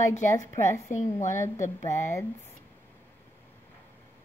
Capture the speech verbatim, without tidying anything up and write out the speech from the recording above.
By just pressing one of the beds.